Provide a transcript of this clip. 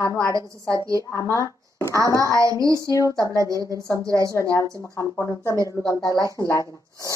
खानु आँटेको छु साथी। आमा आमा, I miss you. तपाईँलाई धेरै धेरै सम्झिरहेको छु। अनि अब चाहिँ म खानु पर्ने हुन्छ, मेरो लुगामा दाग लागेन लागेन।